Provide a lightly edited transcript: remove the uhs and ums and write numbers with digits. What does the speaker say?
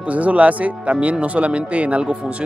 Pues eso la hace también no solamente en algo funcional,